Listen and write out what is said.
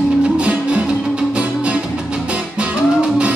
(no speech)